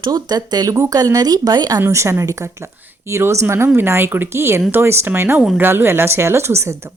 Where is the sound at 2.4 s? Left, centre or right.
Right.